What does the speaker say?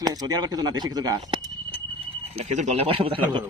Saudi আরবের খেজুর না দেশি খেজুর গাছ? এটা খেজুর দলে পরে বোঝা যাবে।